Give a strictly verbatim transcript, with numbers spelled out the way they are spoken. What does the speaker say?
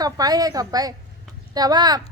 เขาไปให้เขาไป แต่ว่า